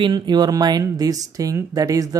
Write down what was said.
In your mind this thing, that is the